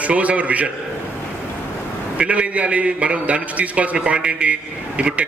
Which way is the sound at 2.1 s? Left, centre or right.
Right.